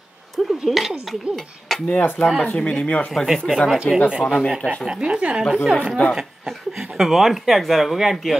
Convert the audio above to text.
تو که جوش از دیگه. نه، اصلا بچه، اینمی آشپزی است که زنکی دستانه می‌کشه. به زور خدا. وان که یک ذره بگن که.